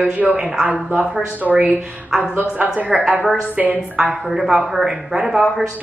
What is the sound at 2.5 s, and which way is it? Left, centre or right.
A woman's voice, right.